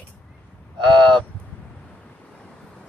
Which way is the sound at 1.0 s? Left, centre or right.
Centre.